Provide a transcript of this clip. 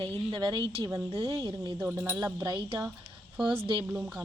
இந்த வெரைட்டி வந்து இருங்க, இதோட நல்லா பிரைட்டாக ஃபர்ஸ்ட் டே ப்ளூம்.